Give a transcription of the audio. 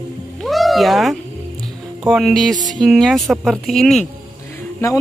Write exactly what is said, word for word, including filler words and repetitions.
Ya, kondisinya seperti ini. Nah,